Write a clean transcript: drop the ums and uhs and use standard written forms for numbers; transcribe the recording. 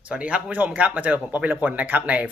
สวัสดีครับคุณผู้ชมครับ มาเจอผมป๊อปพิรพลนะครับใน